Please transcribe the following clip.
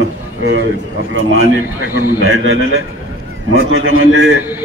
आपलं महानिरीक्षकाकडून जाहीर झालेलं आहे. महत्त्वाचं म्हणजे.